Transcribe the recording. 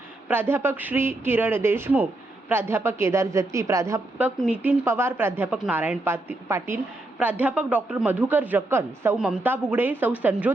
प्राध्यापक श्री किरण देशमुख, प्राध्यापक केदार जत्ती, प्राध्यापक नितीन पवार, प्राध्यापक नारायण पाटील, प्राध्यापक डॉक्टर मधुकर जक्कन, सौ ममता बुगडे, सौ संजोत.